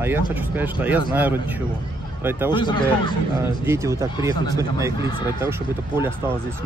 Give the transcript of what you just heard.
А я хочу сказать, что я знаю ради чего. Ради того, чтобы дети вот так приехали смотреть на их лица, ради того, чтобы это поле осталось здесь.